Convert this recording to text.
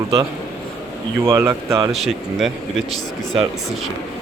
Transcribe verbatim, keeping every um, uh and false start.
Burada yuvarlak daire şeklinde, bir de çizgisel ısı.